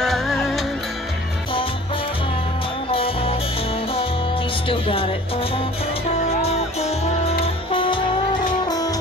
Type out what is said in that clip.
He still got it.